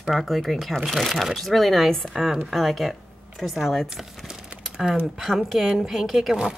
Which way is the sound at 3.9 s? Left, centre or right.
Centre.